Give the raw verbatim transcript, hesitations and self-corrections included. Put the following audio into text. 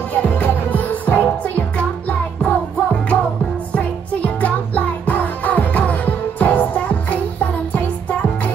Get 'em, get 'em. Straight till you don't like, whoa, whoa, whoa. Straight till you don't like, uh, uh, uh. Taste that pink venom, taste that.